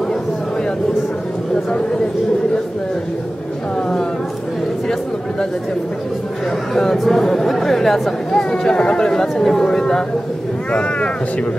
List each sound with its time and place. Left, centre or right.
6.7 s speech: centre
8.4 s speech: centre